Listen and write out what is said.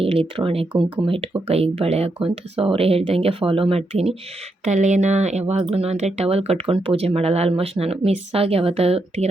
ಹೇಳಿದ್ರು, ಹಣೆ ಕುಂಕುಮ ಇಟ್ಕೊ, ಕೈಗೆ ಬಳೆ ಹಾಕು ಅಂತ. ಸೊ ಅವ್ರು ಹೇಳ್ದಂಗೆ ಫಾಲೋ ಮಾಡ್ತೀನಿ. ತಲೆನ ಯಾವಾಗ್ಲೂ ಅಂದರೆ ಟವಲ್ ಕಟ್ಕೊಂಡು ಪೂಜೆ ಮಾಡಲ್ಲ ಆಲ್ಮೋಸ್ಟ್ ನಾನು. ಮಿಸ್ಸಾಗಿ ಯಾವತ್ತಾದ್ರು ತೀರಾ.